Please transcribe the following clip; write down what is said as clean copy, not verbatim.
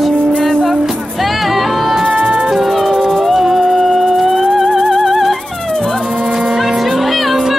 You never Don't you ever.